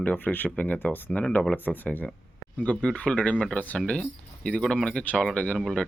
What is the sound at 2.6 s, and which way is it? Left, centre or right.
Speech, left.